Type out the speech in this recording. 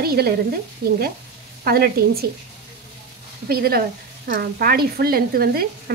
இதில் இருந்து இங்கே 18 இன்ச்சு. இப்போ இதில் பாடி ஃபுல் லென்த்து வந்து.